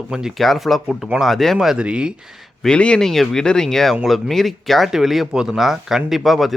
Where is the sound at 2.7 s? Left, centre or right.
Left.